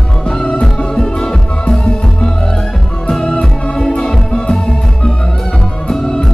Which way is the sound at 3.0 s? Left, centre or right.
Centre.